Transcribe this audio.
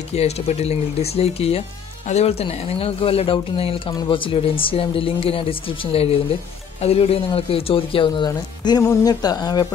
ചെയ്യുക, ഇഷ്ടപ്പെട്ടില്ലെങ്കിൽ ഡിസ്ലൈക്ക് ചെയ്യുക. അതേപോലെ തന്നെ നിങ്ങൾക്ക് വല്ല ഡൗട്ട് ഉണ്ടെങ്കിൽ കമൻറ്റ് ബോക്സിലൂടെ ഇൻസ്റ്റാഗ്രാമിന്റെ ലിങ്ക് ഞാൻ ഡിസ്ക്രിപ്ഷനിൽ ആഡ് ചെയ്തിട്ടുണ്ട്, അതിലൂടെ നിങ്ങൾക്ക് ചോദിക്കാവുന്നതാണ്. ഇതിന് മുന്നിട്ട വെപ്പൺ.